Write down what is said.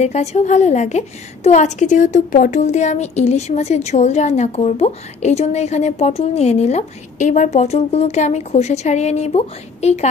কাছেও ভালো লাগে। তো আজকে যেহেতু পটল দিয়ে আমি ইলিশ মাছের ঝোল রান্না করব, এই জন্য এখানে পটল নিয়ে নিলাম। এবার পটলগুলোকে আমি খোসা ছাড়িয়ে নিব। এই।